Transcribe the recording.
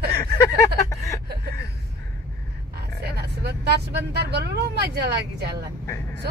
Asik nak sebentar-sebentar belum aja lagi jalan.